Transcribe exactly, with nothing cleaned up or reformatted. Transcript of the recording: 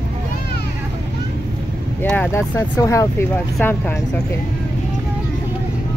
Yeah, that's not so healthy, but sometimes, okay.